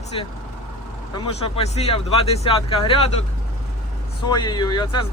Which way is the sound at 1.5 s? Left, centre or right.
Centre.